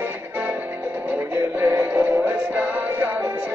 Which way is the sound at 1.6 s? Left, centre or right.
Right.